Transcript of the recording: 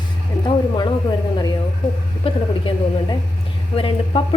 എന്താ ഒരു മണമൊക്കെ വരുന്നതെന്നറിയാമോ? ഓ, ഇപ്പം തന്നെ കുടിക്കാൻ തോന്നുന്നുണ്ടേ. അപ്പോൾ രണ്ട് പപ്പടം.